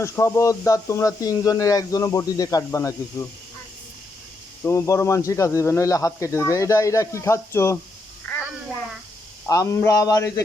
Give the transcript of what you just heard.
খবরদার, তোমরা তিনজনের একজনও বটি দিয়ে কাটবা না কিছু। তুমি বড় মানুষের কাছে দেবে, নইলে হাত কেটে দেবে। এটা এটা কি খাচ্ছ? আমরা আবার এই যে।